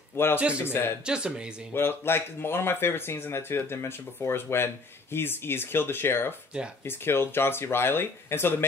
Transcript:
What else can be said? Just amazing. Well, like one of my favorite scenes in that too that I didn't mention before is when he's killed the sheriff. Yeah. He's killed John C. Reilly, and so the